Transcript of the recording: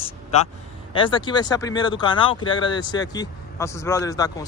Tá? Essa daqui vai ser a primeira do canal. Queria agradecer aqui nossos brothers da.